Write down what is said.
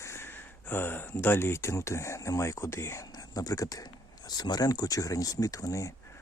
Далі тягнути немає куди. Наприклад, Симиренко чи Гренні Сміт, вони.